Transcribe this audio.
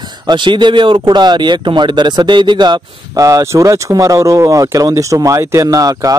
ಶ್ರೀದೇವಿ ಅವರು ಕೂಡ ರಿಯಾಕ್ಟ್ ಮಾಡಿದ್ದಾರೆ. ಸದ್ಯ ಇದೀಗ ಶಿವರಾಜ್ ಕುಮಾರ್ ಅವರು ಕೆಲವೊಂದಿಷ್ಟು ಮಾಹಿತಿಯನ್ನ.